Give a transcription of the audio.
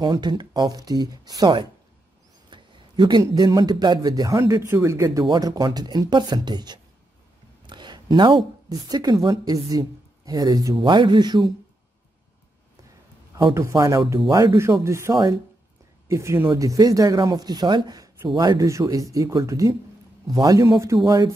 Content of the soil. You can then multiply it with the 100, so you will get the water content in percentage. Now the second one is here is the void ratio. How to find out the void ratio of the soil? If you know the phase diagram of the soil, so void ratio is equal to the volume of the voids.